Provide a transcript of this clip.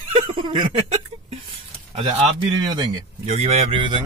अच्छा, आप भी रिव्यू देंगे योगी भाई, आप रिव्यू देंगे।